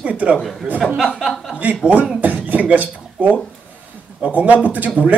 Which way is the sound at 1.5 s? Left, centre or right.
Right.